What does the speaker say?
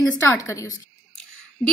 Start करी उसकी।